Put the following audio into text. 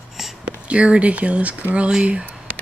You're ridiculous, girly.